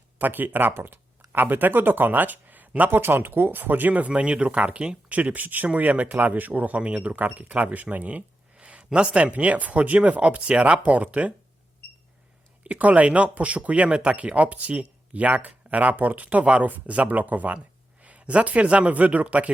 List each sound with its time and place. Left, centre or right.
0.2 s speech: right
5.1 s speech: right
8.5 s a sound: right
9.1 s speech: right
12.6 s speech: right